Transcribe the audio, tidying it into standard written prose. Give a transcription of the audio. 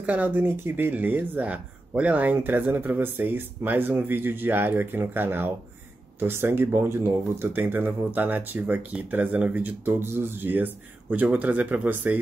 Canal do Nick, beleza? Olha lá, hein, trazendo pra vocês mais um vídeo diário aqui no canal. Tô sangue bom de novo, tô tentando voltar nativa aqui, trazendo vídeo todos os dias. Hoje eu vou trazer pra vocês